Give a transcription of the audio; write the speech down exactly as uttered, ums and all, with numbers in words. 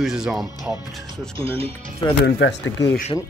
Fuses aren't popped, so it's gonna need further investigation.